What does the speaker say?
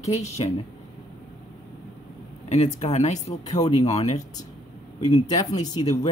And it's got a nice little coating on it. We can definitely see the